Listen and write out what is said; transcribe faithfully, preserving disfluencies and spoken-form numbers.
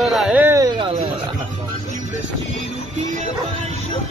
Aí, galera.